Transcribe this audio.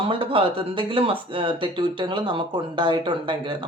നമ്മളുടെ ഭാഗത്ത് എന്തെങ്കിലും തെറ്റുകുറ്റങ്ങൾ നമുക്കുണ്ടായിട്ടുണ്ടെങ്കിൽ.